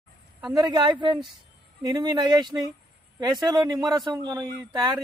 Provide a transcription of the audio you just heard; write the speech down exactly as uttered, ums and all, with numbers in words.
అందరికీ hi friends, నేను మీ నగేష్ని. వేసవిలో నిమ్మరసం మనం ఈ తయారు.